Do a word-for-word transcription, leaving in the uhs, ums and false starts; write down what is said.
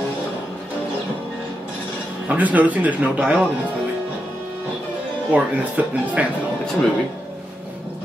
I'm just noticing there's no dialogue in this movie. Or in this, in this fan film. It's a movie.